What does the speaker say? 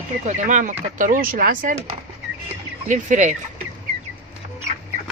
قلت لكم يا جماعة ما تكتروش العسل للفراخ.